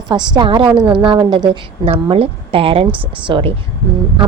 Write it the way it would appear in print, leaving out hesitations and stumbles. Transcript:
First ആരാണ് നന്നാവേണ്ടത്? നമ്മൾ parents, sorry.